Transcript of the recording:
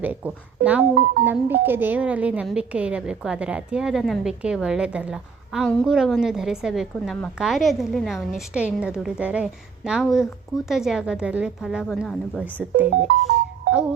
ಬೇಕು. ನಾವು ನಂಬಿಕೆ, ದೇವರಲ್ಲಿ ನಂಬಿಕೆ ಇರಬೇಕು, ಆದರೆ ಅತಿಯಾದ ನಂಬಿಕೆ ಒಳ್ಳೆಯದಲ್ಲ. ಆ ಉಂಗುರವನ್ನು ಧರಿಸಬೇಕು. ನಮ್ಮ ಕಾರ್ಯದಲ್ಲಿ ನಾವು ನಿಷ್ಠೆಯಿಂದ ದುಡಿದರೆ ನಾವು ಕೂತ ಜಾಗದಲ್ಲಿ ಫಲವನ್ನು ಅನುಭವಿಸುತ್ತೇವೆ. ಅವು.